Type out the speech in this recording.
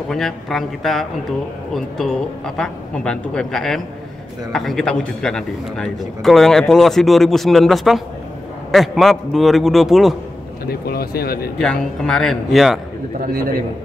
Pokoknya peran kita untuk membantu UMKM akan kita wujudkan nanti. Nah itu. Kalau yang evaluasi 2019, Bang? Maaf, 2020. Ada evaluasinya tadi. Yang kemarin. Iya. Peran ini tadi, Bang.